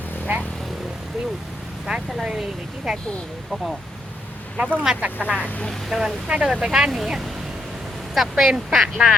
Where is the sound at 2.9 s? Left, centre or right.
Centre.